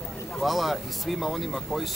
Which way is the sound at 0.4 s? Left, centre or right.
Centre.